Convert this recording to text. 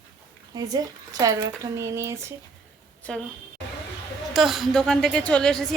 এই যে চায়ের ব্যাগটা নিয়ে নিয়েছি, চলো। তো দোকান থেকে চলে এসেছি।